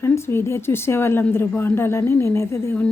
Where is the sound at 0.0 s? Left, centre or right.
Left.